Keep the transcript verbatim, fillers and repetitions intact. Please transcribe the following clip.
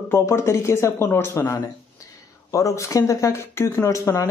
Proper तरीके से आपको नोट्स बनाने हैं और उसके अंदर क्या क्विक नोट्स बनाने।